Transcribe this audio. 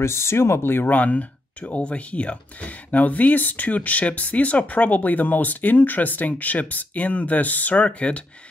Presumably run to over here. Now these two chips, these are probably the most interesting chips in this circuit.